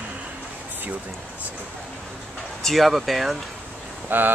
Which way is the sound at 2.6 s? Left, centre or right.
Centre.